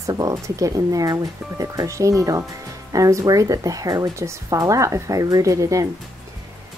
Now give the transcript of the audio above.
To get in there with a crochet needle, and I was worried that the hair would just fall out if I rooted it in.